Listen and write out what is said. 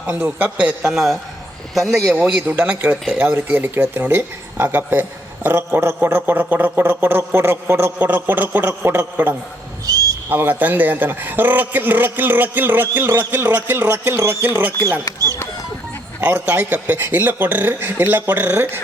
ಒಂದು ಕಪ್ಪೆ ತನ್ನ ತಂದೆಗೆ ಹೋಗಿ ದುಡ್ಡನ್ನು ಕೇಳುತ್ತೆ. ಯಾವ ರೀತಿಯಲ್ಲಿ ಕೇಳುತ್ತೆ ನೋಡಿ. ಆ ಕಪ್ಪೆ ರೊಕ್ಕ ಕೊಡ್ರ ಕೊಡ್ರ ಕೊಡ್ರ ಕೊಡ್ರ ಕೊಡ್ರ ಕೊಡ್ರ ಕೊಡ್ರ ಕೊಡ್ರ ಕೊಡ್ರ ಕೊಡ್ರ ಕೊಡ್ರ ಕೊಡ್ರ ಕೊಡಂತ. ಅವಾಗ ತಂದೆ ಅಂತಾನ, ರೊಕ್ಕಿಲ್ ರೊಕ್ಕಿಲ್ ರೊಕ್ಕಿಲ್ ರೊಕ್ಕಿಲ್ ರೊಕ್ಕಿಲ್ ರೊಕ್ಕಿಲ್ ರೊಕ್ಕಿಲ್ ರೊಕ್ಕಿಲ್ ರೊಕ್ಕಿಲ್ಲ ಅಂತ. ಅವ್ರ ತಾಯಿ ಕಪ್ಪೆ, ಇಲ್ಲ ಕೊಡ್ರಿ, ಇಲ್ಲ ಕೊಡ್ರಿ.